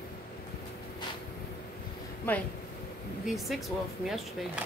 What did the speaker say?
My V6 oil from yesterday.